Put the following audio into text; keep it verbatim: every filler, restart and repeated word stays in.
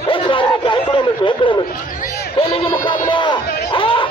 होशियार बच्चा, हिकिड़ो मिनट हिकिड़ो मिनट, चैलेंज मुक़ाबिलो। हा।